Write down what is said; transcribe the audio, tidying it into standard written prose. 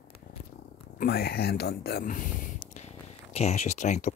My hand on them. Cash is trying to